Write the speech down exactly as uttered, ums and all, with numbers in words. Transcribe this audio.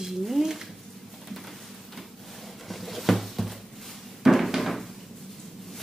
Зины.